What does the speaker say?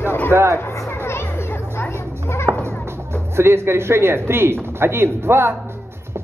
Так. Судейское решение. 3, 1, 2.